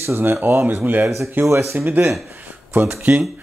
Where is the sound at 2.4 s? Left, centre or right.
Right.